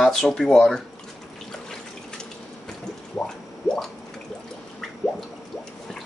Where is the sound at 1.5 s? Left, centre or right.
Centre.